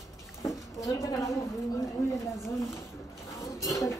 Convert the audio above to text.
Uzolibeka la.